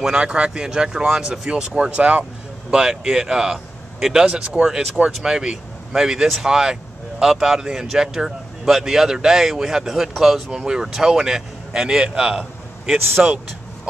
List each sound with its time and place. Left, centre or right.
0.0 s speech: centre